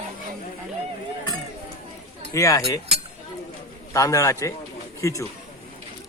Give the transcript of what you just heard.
हे आहे तांदळाचे खिचू.